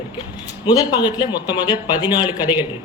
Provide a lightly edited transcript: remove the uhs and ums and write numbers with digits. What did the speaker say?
இருக்கு. முதல் பாகத்தில் மொத்தமாக 14 கதைகள் இருக்கு.